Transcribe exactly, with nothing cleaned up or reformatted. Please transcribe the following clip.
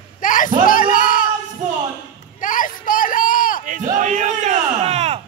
دست For the بالا. Last spot, دست بالا. It's for you, Kasra.